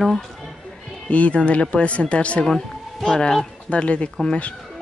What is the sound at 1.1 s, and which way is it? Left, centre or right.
Speech, left.